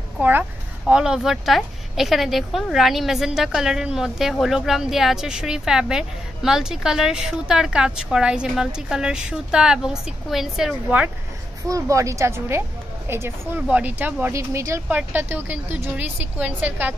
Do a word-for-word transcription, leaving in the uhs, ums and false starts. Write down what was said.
করা অল ওভারটায়। এখানে দেখুন, রানী মেজেন্ডা কালারের মধ্যে হোলোগ্রাম দেওয়া আছে, শ্রী ফ্যাবের মাল্টি কালার সুতার কাজ করা। এই যে মাল্টি কালার সুতা এবং সিকোয়েন্সের ওয়ার্ক ফুল বডিটা জুড়ে। এই যে ফুল বডিটা, বডির মিডল পার্টটাতেও কিন্তু জুড়ি সিকোয়েন্সের কাজ।